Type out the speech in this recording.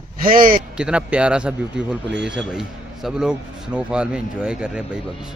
है। कितना प्यारा सा ब्यूटीफुल प्लेस है भाई, सब लोग स्नोफॉल में एंजॉय कर रहे हैं भाई। बाकी।